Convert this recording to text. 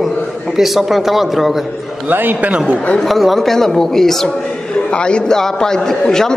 Um pessoal plantar uma droga. Lá em Pernambuco? Lá no Pernambuco, isso. Aí, rapaz, já no